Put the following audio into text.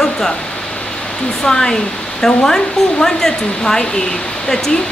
Broker to find the one who wanted to buy a 13.